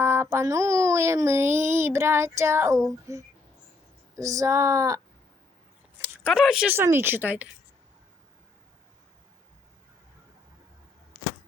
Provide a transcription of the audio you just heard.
Запануєм ми, браття, за. Коротше, самі читайте.